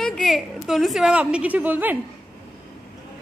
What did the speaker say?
ওকে, Tanushree ma'am, আপনি কিছু বলবেন?